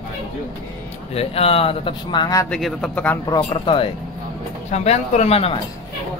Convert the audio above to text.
Ya, tetap semangat iki, tetap tekan Purwokerto ya. Sampean turun mana, Mas?